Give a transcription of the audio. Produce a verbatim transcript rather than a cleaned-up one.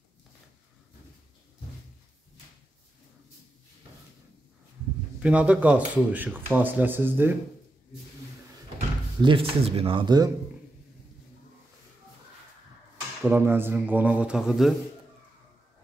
Binada qaz, su, işıq fasiləsizdir. Liftsiz binadır. Bura mənzilin qonaq otağıdır.